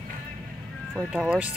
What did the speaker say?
For $1.